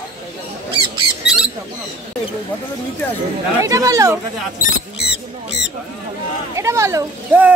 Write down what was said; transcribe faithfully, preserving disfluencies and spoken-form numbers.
এটা বলো, এটা বলো।